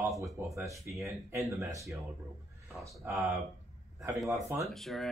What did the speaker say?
With both SVN and the Masiello Group. Awesome. Having a lot of fun? I sure